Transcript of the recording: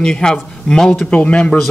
You have multiple members.